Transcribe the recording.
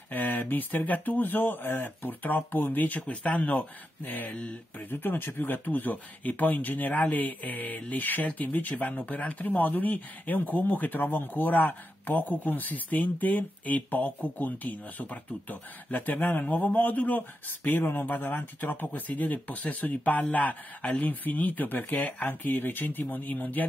Mister Gattuso. Purtroppo invece quest'anno prima di tutto non c'è più Gattuso e poi in generale le scelte invece vanno per altri moduli. È un Como che trovo ancora poco consistente e poco continuo soprattutto. La Ternana nuovo modulo, spero non vada avanti troppo questa idea del possesso di palla all'infinito, perché anche i recenti mondiali.